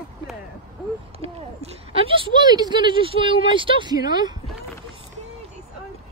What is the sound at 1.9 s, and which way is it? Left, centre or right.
Speech, centre.